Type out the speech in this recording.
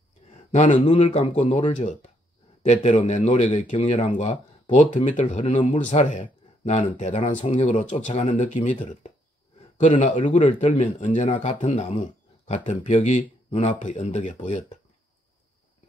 나는 눈을 감고 노를 저었다. 때때로 내 노력의 격렬함과 보트 밑을 흐르는 물살에 나는 대단한 속력으로 쫓아가는 느낌이 들었다. 그러나 얼굴을 들면 언제나 같은 나무, 같은 벽이 눈앞의 언덕에 보였다.